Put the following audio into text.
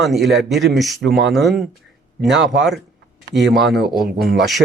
İle bir Müslümanın ne yapar? İmanı olgunlaşır.